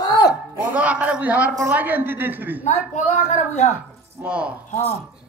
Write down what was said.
ପଦ ଆକାରେ ବୁଝାବାର ପଡବା କି ଏମିତି ଦେଇଥିବି? ନାଇଁ, ପଦ ଆକାରେ ବୁଝା। ହଁ।